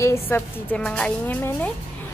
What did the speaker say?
ये सब चीज़ें मंगाई हैं मैंने।